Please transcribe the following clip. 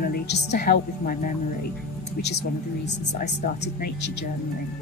Just to help with my memory, which is one of the reasons that I started nature journaling.